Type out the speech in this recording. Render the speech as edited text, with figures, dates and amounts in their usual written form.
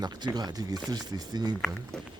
낙지가 아직 있을 수 있으니까.